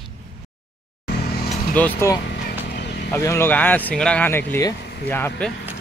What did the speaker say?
दोस्तों अभी हम लोग आए हैं सिंगड़ा खाने के लिए यहाँ पे।